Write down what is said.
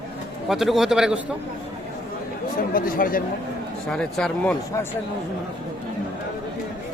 কতটুকু হতে পারে গোস্ত? সম্পত্তি 4.5 মণ। 4.5 মন। 4.5 মণ।